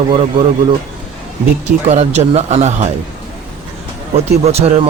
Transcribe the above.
বড় গরুগুলো বিক্রি করার জন্য আনা হয়। প্রতি বছরের।